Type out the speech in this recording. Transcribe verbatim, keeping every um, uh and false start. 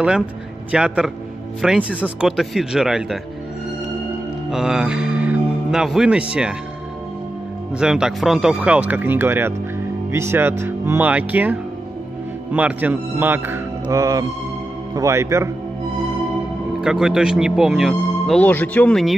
Ленд, театр Фрэнсиса Скотта Фицджеральда. На выносе, назовем так, front of house, как они говорят, висят маки, Мартин Мак э, Вайпер, какой точно не помню, но ложи темные, не.